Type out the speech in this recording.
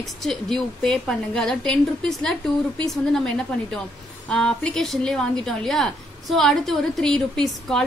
Next due பே பண்ணுங்க. அதாவது 10 ருபீஸ்ல 2 rupees வந்து நம்ம என்ன பண்ணிட்டோம், அப்ளிகேஷன்லேயே வாங்கிட்டோம் இல்லையா? ஸோ அடுத்து ஒரு 3 ருபீஸ் கால்.